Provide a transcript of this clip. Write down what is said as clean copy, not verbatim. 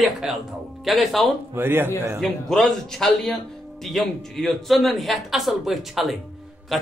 خیال تھاوُن۔ کیٛاہ گژھِ تھاوُن؟ واریاہ خیال۔ یِم گرٛۄز چھلنہِ تہٕ یِم یہِ ژٕنَن ہٮ۪تھ اَصٕل پٲٹھۍ چھلٕنۍ۔